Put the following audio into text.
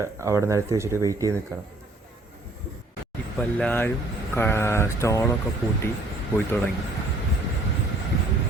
അവിടെ നിരത്തി വെച്ചിട്ട് വെയിറ്റ് ചെയ്ത് നിൽക്കണം. ഇപ്പം എല്ലാവരും സ്റ്റോളൊക്കെ പൂട്ടി പോയി തുടങ്ങി.